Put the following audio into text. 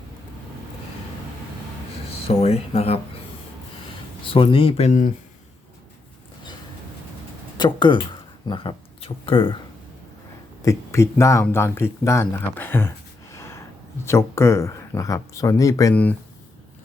สวยนะครับ ส่วนนี้เป็น โจ๊กเกอร์นะครับโจ๊กเกอร์ ติดผิดด้านด้านผิดด้านนะครับ โจ๊กเกอร์นะครับ ส่วนนี้เป็น